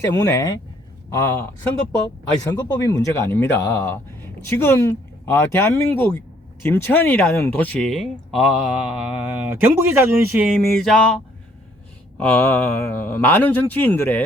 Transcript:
때문에 선거법, 아니 선거법이 문제가 아닙니다. 지금 대한민국 김천이라는 도시, 경북의 자존심이자 많은 정치인들의